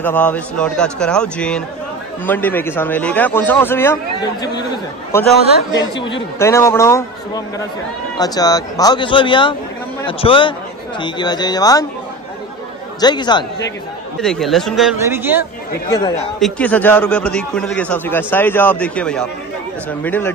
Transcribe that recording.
का भाव इस लॉट का आज कर रहा उज्जैन मंडी में किसान भाई लेकर। कौन सा हाउस है भैया? बुजुर्ग से। कौन सा हाउस है? बेलची बुजुर्ग। कहीं नाम अपनो? शुभम गरासिया। अच्छा, भाव कैसो है भैया? अच्छो है, ठीक है भाई। जय जवान जय किसान। जय किसान। ये देखिए लहसुन का रेट भी किया 21,000 रुपये प्रति क्विंटल के हिसाब से। साइज आप देखिए भैया, इसमें मीडियम।